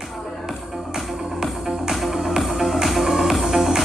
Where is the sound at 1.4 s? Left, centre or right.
Centre.